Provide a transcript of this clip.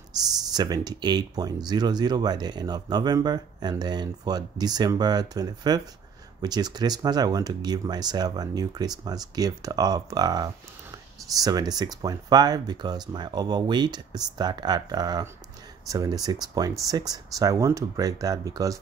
78.00 by the end of November. And then for December 25th, which is Christmas, I want to give myself a new Christmas gift of 76.5 because my overweight start at 76.6. So I want to break that because